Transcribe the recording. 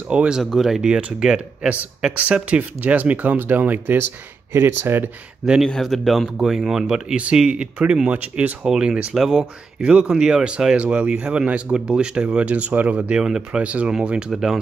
Always a good idea to get, except if Jasmy comes down like this, hit its head, then you have the dump going on. But you see, it pretty much is holding this level. If you look on the RSI as well, you have a nice good bullish divergence right over there when the prices were moving to the down.